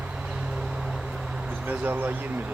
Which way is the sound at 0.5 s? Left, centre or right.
Centre.